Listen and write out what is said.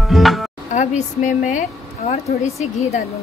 अब इसमें मैं और थोड़ी सी घी डालूंगी।